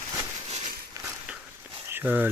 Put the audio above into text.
Şöyle.